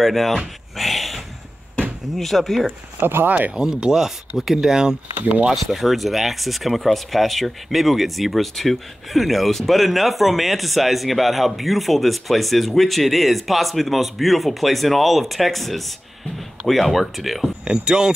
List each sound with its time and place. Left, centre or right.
0.0 s speech: centre
0.7 s a sound: centre
2.1 s speech: centre
3.0 s speech: right
3.3 s speech: right
3.5 s speech: centre
5.5 s speech: centre
17.6 s speech: right